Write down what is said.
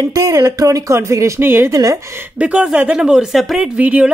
Entire electronic கான்ஃபிகரேஷனை எழுதலை, because அதை நம்ம ஒரு செப்பரேட் வீடியோவில்.